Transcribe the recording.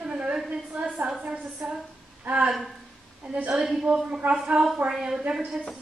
From the Northern Peninsula, South San Francisco, and there's other people from across California with different types of